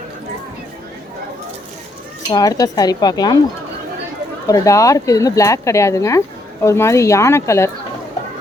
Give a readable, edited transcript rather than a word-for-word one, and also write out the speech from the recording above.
So அடுத்த சாரீ பார்க்கலாம். ஒரு டார்க், இது வந்து பிளாக் கிடையாதுங்க, ஒரு மாதிரி யானை கலர்.